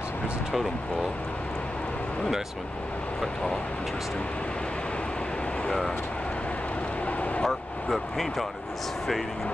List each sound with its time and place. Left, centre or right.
5.7 s speech: centre
7.1 s vehicle: left
7.4 s speech: centre